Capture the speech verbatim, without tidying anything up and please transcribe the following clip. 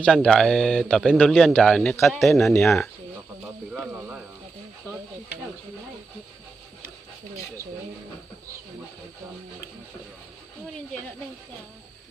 Trang trại tập bên tôi liên trại này cắt tên nữa nè.